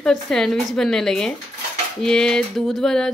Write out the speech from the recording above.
और सैंडविच बनने लगे हैं। ये दूध वाला।